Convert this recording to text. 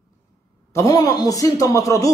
طب هم مقموصين، طب ما تراضوهم.